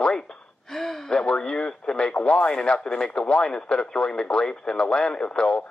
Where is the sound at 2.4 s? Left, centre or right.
Left.